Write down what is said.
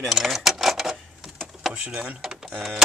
In there, push it in, and